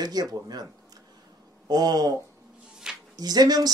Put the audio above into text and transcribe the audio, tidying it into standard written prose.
여기에 보면 이재명.